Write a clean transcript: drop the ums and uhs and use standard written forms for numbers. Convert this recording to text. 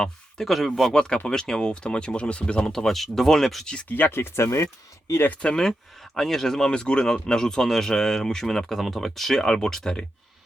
Tylko żeby była gładka powierzchnia, bo w tym momencie możemy sobie zamontować dowolne przyciski, jakie chcemy, ile chcemy, a nie, że mamy z góry narzucone, że musimy na przykład zamontować 3 albo 4.